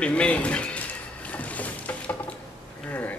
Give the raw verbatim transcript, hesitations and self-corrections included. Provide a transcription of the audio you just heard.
Pretty mean. Alright.